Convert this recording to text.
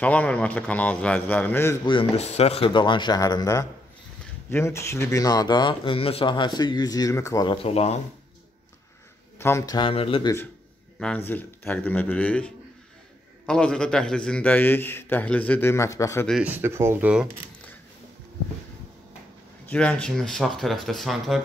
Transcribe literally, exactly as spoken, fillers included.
Salam hörmətli kanal izləyicilərimiz. Bu gün biz sizə Xırdalan şəhərində yeni tikili binada ümumi sahəsi yüz iyirmi kvadrat olan tam təmirli bir mənzil təqdim edirik. Hal-hazırda dəhlizindəyik. Dəhlizidir, mətbəxidir, istipoldur. Girən kimi sağ tərəfdə sanitar.